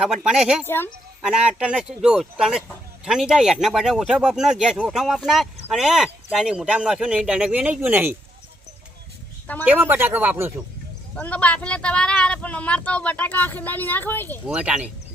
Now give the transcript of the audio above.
ખબર પડે છે? કેમ? અને આ તને જો તને છણી જાય હેઠના બધા ઓછો બાપનો ગેસ ઓછો વાપના અને તાની મોટામાં નોશું નહીં, દંડક નહીં ગયું નહીં. તમારે તેમાં બટાકા વાપરું છું. પણ તો બાફલે તમારે હારે, પણ અમારે તો બટાકા આખી દાડી નાખો કે. હું તાને.